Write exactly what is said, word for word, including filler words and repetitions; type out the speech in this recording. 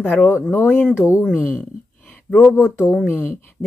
바로 노인 도우미, 로봇 도우미.